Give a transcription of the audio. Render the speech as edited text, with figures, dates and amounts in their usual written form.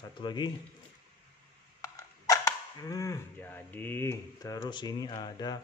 Satu lagi. Jadi terus ini ada.